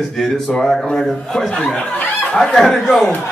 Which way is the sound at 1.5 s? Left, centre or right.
Centre.